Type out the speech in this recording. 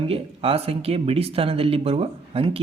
ನಮಗೆ ಆ ಸಂಖ್ಯೆಯ ಬಿಡಿ ಸ್ಥಾನದಲ್ಲಿ ಬರುವ ಅಂಕಿ.